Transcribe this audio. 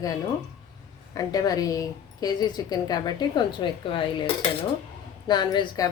గాను అంటే మరి కేజీ చికెన్ కాబట్టి కొంచెం ఎక్కువ ఆయిల్ వేసాను. నాన్ వెజ్ కాబట్టి.